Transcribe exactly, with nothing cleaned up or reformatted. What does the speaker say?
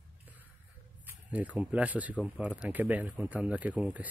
Nel complesso si comporta anche bene, contando che comunque.